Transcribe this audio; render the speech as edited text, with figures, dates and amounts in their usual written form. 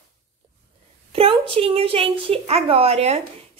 Prontinho, gente, agora.